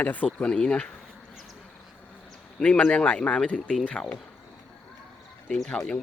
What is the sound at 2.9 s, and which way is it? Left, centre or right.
Speech, left.